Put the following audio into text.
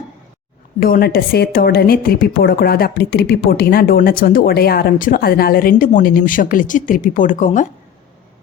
டோனட்டை சேர்த்த உடனே திருப்பி போடக்கூடாது. அப்படி திருப்பி போட்டிங்கன்னா டோனட்ஸ் வந்து உடைய ஆரம்பிச்சிடும். அதனால் 2-3 நிமிஷம் கழித்து திருப்பி போட்டுக்கோங்க.